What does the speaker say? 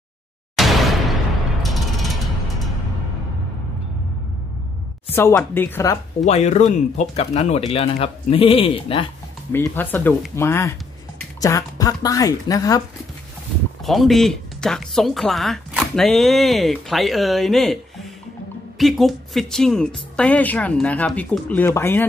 สวัสดีครับวัยรุ่นพบกับน้าหนวดอีกแล้วนะครับ นี่นะมีพัสดุมา จากภาคใต้นะครับ ของดีจากสงขลานี่ใครเอ่ยนี่ พี่กุ๊ก Fishing Station นะครับพี่กุ๊กเรือใบนั่น